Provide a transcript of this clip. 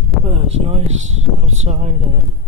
But it was nice outside and.